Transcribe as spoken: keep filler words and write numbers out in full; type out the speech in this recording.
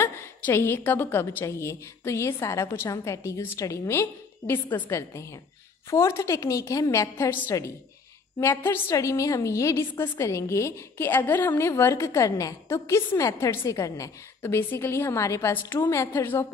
चाहिए, कब कब चाहिए। तो ये सारा कुछ हम फैटिग्यू स्टडी में डिस्कस करते हैं। फोर्थ टेक्निक है method study. Method study में हम ये डिस्कस करेंगे कि अगर हमने वर्क करना है तो किस मेथड से करना है। तो बेसिकली हमारे पास to methods of.